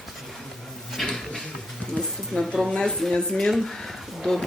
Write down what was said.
Наступне про внесення змін до